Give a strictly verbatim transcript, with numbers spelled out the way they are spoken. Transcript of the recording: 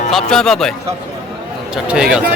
সবসময় পাবে। আচ্ছা, ঠিক আছে।